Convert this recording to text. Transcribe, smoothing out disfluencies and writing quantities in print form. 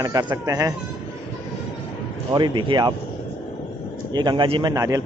कर सकते हैं। और ये देखिए आप, ये गंगा जी में नारियल।